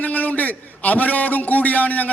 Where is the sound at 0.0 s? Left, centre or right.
Left.